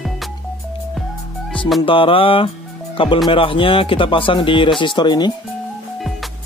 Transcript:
Sementara kabel merahnya kita pasang di resistor ini.